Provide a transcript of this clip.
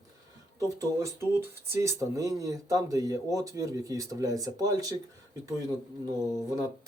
Тобто ось тут, в цій станині, там, де є отвір, в який вставляється пальчик, відповідно, ну, вона.